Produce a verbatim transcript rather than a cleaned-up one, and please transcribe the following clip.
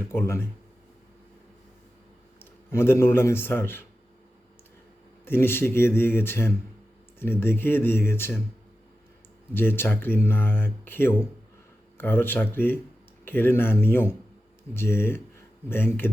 কল্যাণে। আমাদের নুরুল আমিন স্যার, তিনি শিখিয়ে দিয়ে গেছেন, তিনি দেখিয়ে দিয়ে গেছেন যে চাকরি না খেয়েও, কারো চাকরি কেড়ে না নিয়েও যে ব্যাংকে।